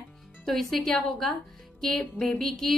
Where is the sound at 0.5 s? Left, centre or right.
Centre.